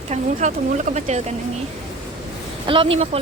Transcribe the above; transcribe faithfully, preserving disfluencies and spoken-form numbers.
ทางนู้นเข้าทางนู้นแล้วก็มาเจอกันทางนี้แล้วรอบนี้มาคน